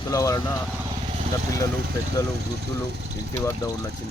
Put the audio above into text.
వలన చిన్నపిల్లలు, పెద్దలు, వృద్ధులు, ఇంటి వద్ద ఉన్న చిన్న.